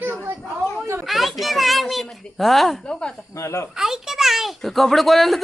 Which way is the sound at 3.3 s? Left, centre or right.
Left.